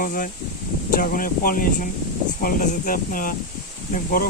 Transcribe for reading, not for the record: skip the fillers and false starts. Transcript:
যায় ড্রাগনের পলিনেশন ফলটা যাতে আপনারা অনেক বড়।